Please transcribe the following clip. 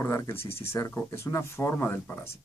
Recordar que el cisticerco es una forma del parásito.